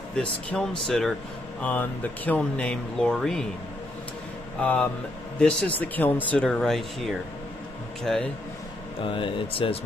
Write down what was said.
This kiln sitter on the kiln named Lorrine. This is the kiln sitter right here. Okay, it says